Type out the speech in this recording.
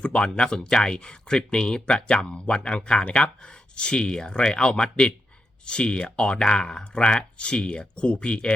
ฟุตบอลน่าสนใจคลิปนี้ประจำวันอังคารนะครับเชียร์เรอัลมาดริดเชียร์ออดาและเชียร์คูพีเอ